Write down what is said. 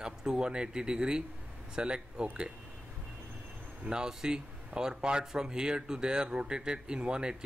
Up to 180 degree, select OK. Now see, our part from here to there rotated in 180